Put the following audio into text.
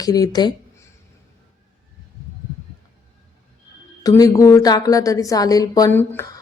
खीर इथे. तुम्ही गूळ टाकला तरी चालेल, पण.